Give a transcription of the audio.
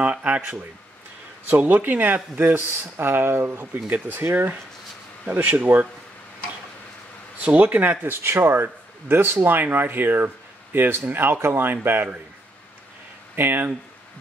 Actually. So looking at this, hope we can get this here. Now this should work. So looking at this chart, this line right here is an alkaline battery. And